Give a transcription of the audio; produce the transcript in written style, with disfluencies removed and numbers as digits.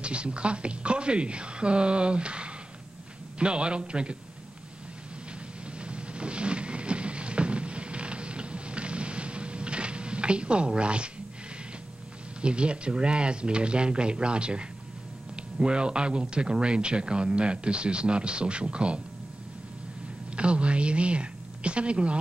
You some coffee. Coffee? No, I don't drink it. Are you all right? You've yet to razz me or denigrate Roger. Well, I will take a rain check on that. This is not a social call. Oh, why are you here? Is something wrong?